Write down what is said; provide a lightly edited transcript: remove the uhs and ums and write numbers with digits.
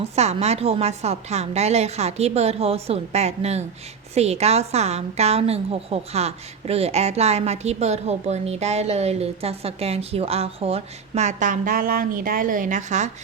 สามารถโทรมาสอบถามได้เลยค่ะ ที่เบอร์โทร 081 493 9166 ค่ะ หรือแอดไลน์มาที่เบอร์โทรเบอร์นี้ได้เลย หรือจะสแกน QR code มาตามด้านล่างนี้ได้เลยนะคะ